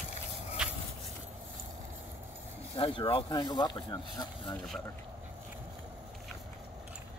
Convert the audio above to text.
You guys are all tangled up again. Yep, now you're better.